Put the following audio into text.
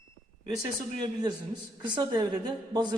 Ve sesi duyabilirsiniz. Kısa devrede buzzer.